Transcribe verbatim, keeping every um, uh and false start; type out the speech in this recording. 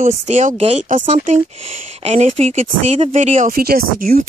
A steel gate or something. And if you could see the video, if you just YouTube.